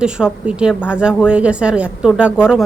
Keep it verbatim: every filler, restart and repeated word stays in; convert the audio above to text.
সব পিঠে ভাজা হয়ে গেছে, আর এতটা গরম।